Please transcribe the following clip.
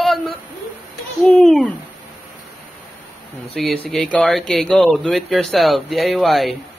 Uy! Sige, sige, ikaw RK, go. Do it yourself. DIY.